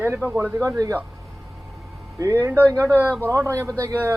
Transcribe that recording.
ഞാനിപ്പം കൊളുത്തിക്കൊണ്ടിരിക്കുക. വീണ്ടും ഇങ്ങോട്ട് പുറകോട്ടിറങ്ങിയപ്പോഴത്തേക്ക്.